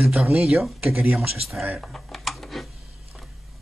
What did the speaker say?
El tornillo que queríamos extraer.